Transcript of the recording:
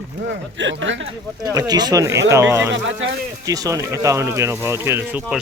2551, 2551 રૂપિયાનો ભાવ થયો છે. સુપર.